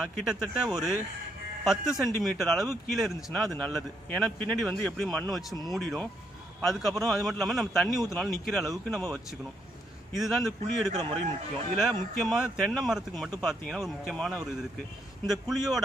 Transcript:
கிட்டத்தட்ட ஒரு 10 சென்டிமீட்டர் அளவு கீழே இருந்துச்சுன்னா அது நல்லது. ஏன்னா பின்னாடி வந்து எப்படி மண் வச்சு மூடிடும். அதுக்கப்புறம் அது மட்டும் இல்லாமல் நம்ம தண்ணி ஊற்றினாலும் நிற்கிற அளவுக்கு நம்ம வச்சுக்கணும். இதுதான் இந்த குழி எடுக்கிற முறை முக்கியம். இதில் முக்கியமாக தென்னை மரத்துக்கு மட்டும் பார்த்தீங்கன்னா ஒரு முக்கியமான ஒரு இது இருக்குது. இந்த குழியோட